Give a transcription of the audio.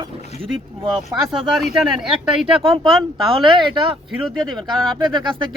যদি 5000 ইটা নেন, একটা ইটা কম পান তাহলে এটা ফেরত দিয়ে দেবেন, কারণ আপনাদের কাছ থেকে।